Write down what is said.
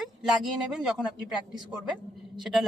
লাগিয়ে নেবেন যখন আপনি প্র্যাকটিস করবেন সেটা।